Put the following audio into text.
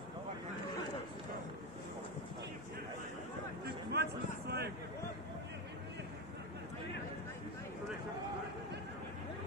Внимательно за своим.